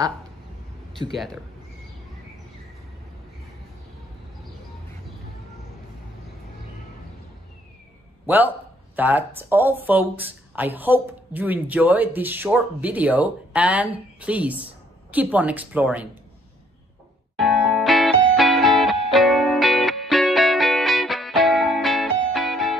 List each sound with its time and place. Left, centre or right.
1.1 s speech: centre
8.9 s speech: centre
17.4 s music: centre